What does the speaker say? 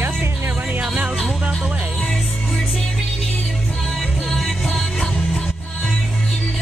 Y'all standing there running y'all mouths, move out the way.